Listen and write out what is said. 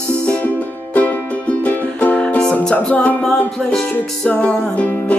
Sometimes my mind plays tricks on me.